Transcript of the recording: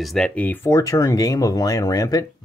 Is that a 4-turn game of Lion Rampant?